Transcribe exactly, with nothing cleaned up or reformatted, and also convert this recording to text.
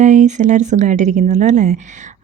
Guys, എല്ലാവരും സുഖമായിട്ടിരിക്കുന്നല്ലോ അല്ലേ?